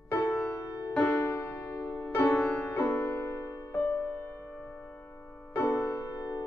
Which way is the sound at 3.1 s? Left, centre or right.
Left.